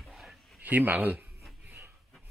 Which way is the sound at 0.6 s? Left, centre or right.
Right.